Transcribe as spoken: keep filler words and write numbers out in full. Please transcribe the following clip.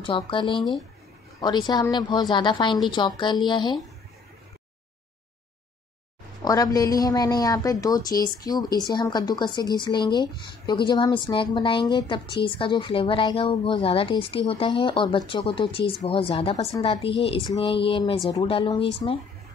Chop कर लेंगे और इसे हमने बहुत ज़्यादा फाइनली चॉप कर लिया है। और अब ले ली है मैंने यहाँ पे दो चीज़ क्यूब, इसे हम कद्दूकस से घिस लेंगे क्योंकि जब हम स्नैक बनाएंगे तब चीज़ का जो फ्लेवर आएगा वो बहुत ज़्यादा टेस्टी होता है और बच्चों को तो चीज़ बहुत ज़्यादा पसंद आती है, इसलिए ये मैं ज़रूर डालूँगी इसमें।